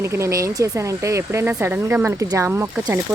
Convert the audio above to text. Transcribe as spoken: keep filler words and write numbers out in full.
దీనికి నేను ఏం చేశానంటే, ఎప్పుడైనా సడన్గా మనకి జామ మొక్క చనిపో.